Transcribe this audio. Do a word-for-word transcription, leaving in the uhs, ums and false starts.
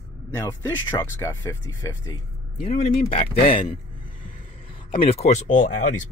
Now, if this truck's got fifty fifty, you know what I mean? Back then, I mean, of course, all Audis.